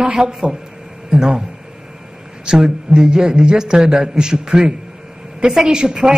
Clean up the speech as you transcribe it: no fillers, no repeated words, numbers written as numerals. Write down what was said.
Not helpful. No. So they just tell that you should pray. They said you should pray.